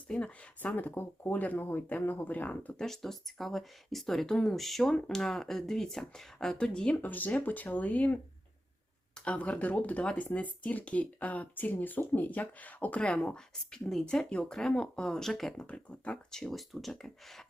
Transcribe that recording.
Частина саме такого колірного і темного варіанту. Теж досить цікава історія, тому що, дивіться, тоді вже почали в гардероб додаватись не стільки цільні сукні, як окремо спідниця і окремо жакет, наприклад, так? Чи ось тут жакет.